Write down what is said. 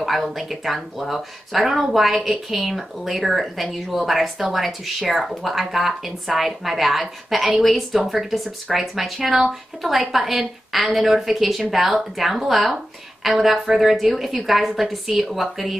I will link it down below. So I don't know why it came later than usual, but I still wanted to share what I got inside my bag. But anyways, don't forget to subscribe to my channel, hit the like button and the notification bell down below. And without further ado, if you guys would like to see what goodies